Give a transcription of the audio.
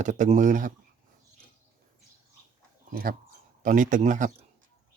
จะตึงมือนะครับ นี่ครับ ตอนนี้ตึงแล้วครับ